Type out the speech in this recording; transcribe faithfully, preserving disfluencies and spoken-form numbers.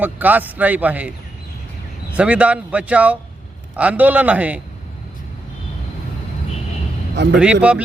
मग caste strike आहे, संविधान बचाव आंदोलन आहे, रिपब्लिक.